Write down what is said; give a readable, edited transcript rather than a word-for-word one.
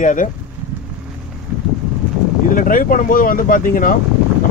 முடியாது. இதில் டிரைவ் பண்ணும்போது வந்து பார்த்தீங்கன்னா.